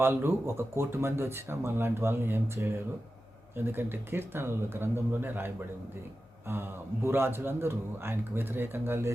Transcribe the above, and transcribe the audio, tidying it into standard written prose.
వాళ్ళు 1 కోటి మంది వచ్చినా మనలాంటి వాళ్ళని ఏం చేయలేరు. ఎందుకంటే కీర్తనల గ్రంథంలోనే రాయబడి ఉంది, భూరాజులందరూ ఆయనకు వ్యతిరేకంగా.